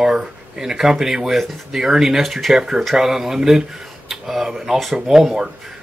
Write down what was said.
Are in a company with the Ernie Nestor chapter of Trout Unlimited and also Walmart.